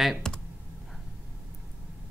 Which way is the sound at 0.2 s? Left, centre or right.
Centre.